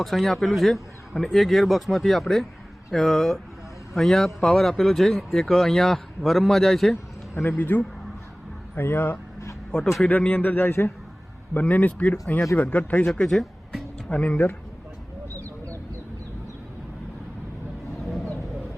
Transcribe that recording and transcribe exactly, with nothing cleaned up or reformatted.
અહીંયા આપેલું છે અને એ ગેર બોક્સમાંથી આપણે અ, અહીંયા પાવર આપેલો છે. એક અહીંયા વરમમાં જાય છે અને બીજું અહીંયા ઓટો ફીડરની અંદર જાય છે. બંનેની સ્પીડ અહીંયાથી વધઘટ થઈ શકે છે આની અંદર.